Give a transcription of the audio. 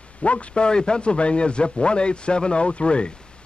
Wilkes-Barre, Pennsylvania, zip 18703.